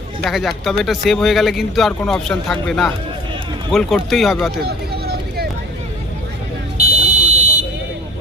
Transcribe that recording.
দেখা যাক, তবে এটা সেভ হয়ে গেলে কিন্তু আর কোনো অপশান থাকবে না, গোল করতেই হবে অতএব।